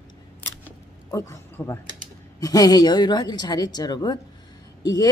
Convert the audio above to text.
어이구, 그거 봐. 여유로 하길 잘했죠, 여러분. 이게.